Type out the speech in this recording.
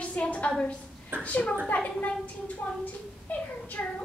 Understand others. She wrote that in 1922 in her journal.